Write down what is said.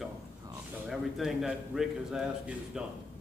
Gone. So everything that Rick has asked is done.